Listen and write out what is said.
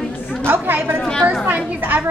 Okay, but it's the first time he's ever.